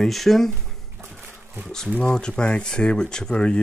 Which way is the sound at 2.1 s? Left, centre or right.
Centre.